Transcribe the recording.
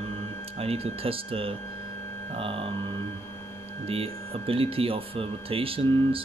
I need to test the ability of rotations.